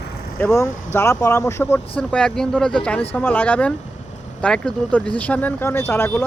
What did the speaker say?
এবং যারা পরামর্শ করতেছেন কয়েকদিন ধরে যে চাইনিজ কমলা লাগাবেন, তারা একটু দ্রুত ডিসিশন নেন, কারণ এই চারাগুলো।